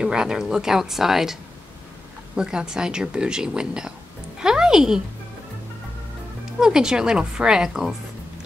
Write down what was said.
Rather look outside. Look outside your bougie window. Hi! Look at your little freckles.